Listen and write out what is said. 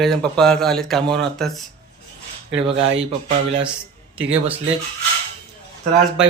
पप्पा आलेत कामावरून आत्ताच. इकडे बघा, आई, पप्पा, विलास तिघे बसलेत. तर आज बाई.